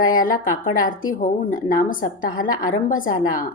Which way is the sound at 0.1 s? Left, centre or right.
Left.